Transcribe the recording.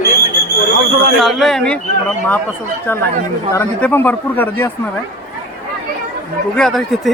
चाललोय आम्ही महाप्रसादच्या लाईनीमध्ये, कारण तिथे पण भरपूर गर्दी असणार आहे. बघूया आता तिथे.